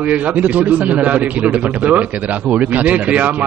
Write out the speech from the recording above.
இந்த தொழிற்சங்க நடவடிக்கையில் ஈடுபட்டவர்களுக்கு எதிராக ஒழுக்காற்று நடவடிக்கை.